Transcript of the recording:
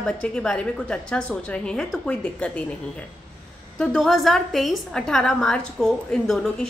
बच्चे के बारे में कुछ अच्छा सोच रहे हैं तो कोई दिक्कत ही नहीं है। तो 2023 18 मार्च को इन दोनों की